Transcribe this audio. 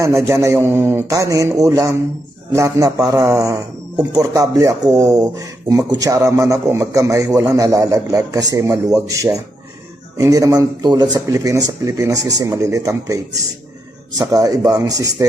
Nandiyan na yung kanin, ulam, lahat na para komportable ako kung magkutsara man ako, magkamay, walang nalalaglag kasi maluwag siya. Hindi naman tulad sa Pilipinas. Sa Pilipinas kasi maliliit ang plates. Saka iba ang sistema.